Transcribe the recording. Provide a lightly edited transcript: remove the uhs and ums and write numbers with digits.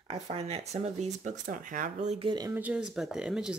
I find that some of these books don't have really good images, but the images